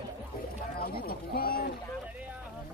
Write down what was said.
Với tục.